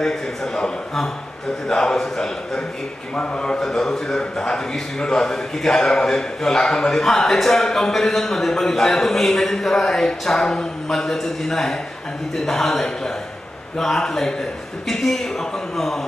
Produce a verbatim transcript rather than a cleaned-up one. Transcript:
एक सेन्सर लावला हां तर ते दहा वर्ष चाललं तर एक किमान मला वाटतं दररोजचे जर दहा ते वीस युनिट वाचले तर किती हजारामध्ये किंवा लाखांमध्ये? हा, त्याच्या कम्पॅरिझन मध्ये बघितलं लाखो. तुम्ही इमॅजिन करा, एक चार मजल्याचा जिना आहे आणि तिथे दहा लाईटर आहे किंवा आठ लाईटर आहे, तर किती आपण.